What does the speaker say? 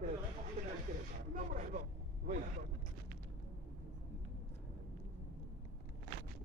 لا مرحبا. وين؟